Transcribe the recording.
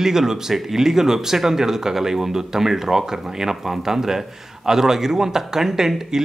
Illegal website ಅಂತ ಹೇಳೋದಕ್ಕಾಗಲ್ಲ ಈ ಒಂದು ತಮಿಳ್ ರಾಕರ್ನ. ಏನಪ್ಪ ಅಂತ ಅಂದರೆ ಅದರೊಳಗಿರುವಂಥ ಕಂಟೆಂಟ್.